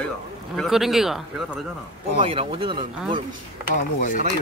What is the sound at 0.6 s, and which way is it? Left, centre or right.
Speech, centre.